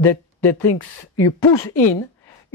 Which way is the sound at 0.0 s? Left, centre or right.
Left.